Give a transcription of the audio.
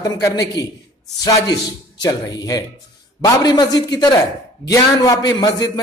खत्म करने की साजिश चल रही है। बाबरी मस्जिद की तरह ज्ञानवापी मस्जिद में।